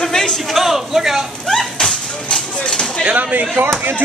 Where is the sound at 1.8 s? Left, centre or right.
Centre.